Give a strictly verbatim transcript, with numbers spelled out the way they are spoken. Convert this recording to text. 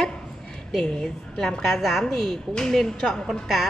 Để làm cá rán thì cũng nên chọn con cá.